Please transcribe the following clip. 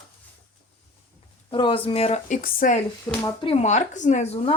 Розмір XL, фірма Primark, знизу на.